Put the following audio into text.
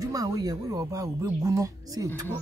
Adwuma a woyɛ, woyɛ ɔbaa a wobɛgu no sɛ etuo.